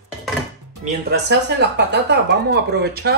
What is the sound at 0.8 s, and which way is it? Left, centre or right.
Speech, right.